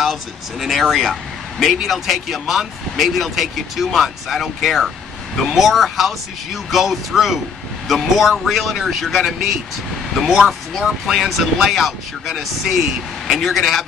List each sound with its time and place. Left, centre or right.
0.0 s speech: centre